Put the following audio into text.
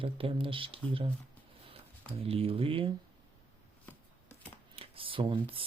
Темна шкіра, лілії, сонце.